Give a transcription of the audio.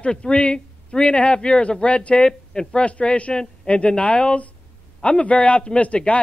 After 3.5 years of red tape and frustration and denials, I'm a very optimistic guy.